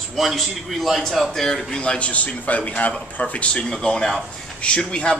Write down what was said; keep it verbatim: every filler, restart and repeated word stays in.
One, you see the green lights out there. The green lights just signify that we have a perfect signal going out. Should we have